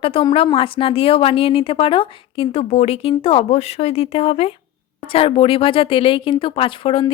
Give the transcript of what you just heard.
তোমরা মাছ না দিয়েও বানিয়ে নিতে পারো, কিন্তু বড়ি কিন্তু অবশ্যই দিতে হবে। মাছ আর বড়ি ভাজা তেলেই কিন্তু পাঁচফোড়ন।